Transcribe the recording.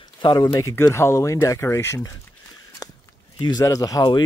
Thought it would make a good Halloween decoration. Use that as a Halloween.